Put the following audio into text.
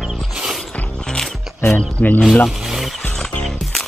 Ayan, ganyan lang.